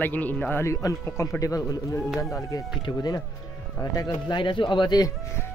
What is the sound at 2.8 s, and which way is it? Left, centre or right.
Speech, left.